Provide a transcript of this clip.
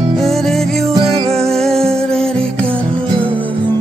And if you ever had any kind of love.